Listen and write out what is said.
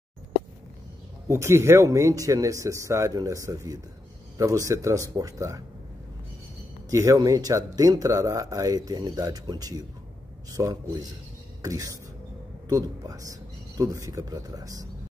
O que realmente é necessário nessa vida para você transportar, que realmente adentrará a eternidade contigo? Só uma coisa: Cristo. Tudo passa, tudo fica para trás.